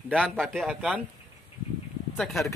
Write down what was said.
Dan Pak De akan cek harga.